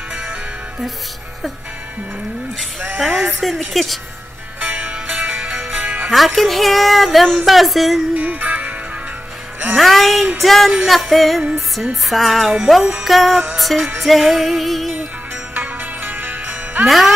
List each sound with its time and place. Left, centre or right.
0.1 s music: right
3.0 s speech: centre
4.6 s music: right
5.2 s music: right
6.0 s speech: centre
8.2 s music: right
9.8 s speech: centre
15.5 s music: right
16.8 s speech: centre